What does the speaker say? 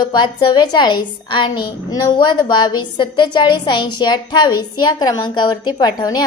544 आणि 9022478028 या क्रमांकावरती पाठवणे.